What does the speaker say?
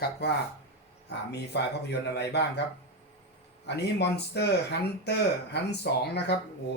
ครับว่า มีไฟล์ภาพยนตร์อะไรบ้างครับ อันนี้ Monster Hunter Hunt 2 นะครับโอ้